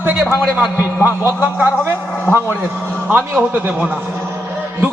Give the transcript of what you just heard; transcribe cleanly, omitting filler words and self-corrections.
থেকে ভাঙড়ে মারপিট, বদলাম কার হবে? ভাঙড়ের। আমিও হতে দেব না।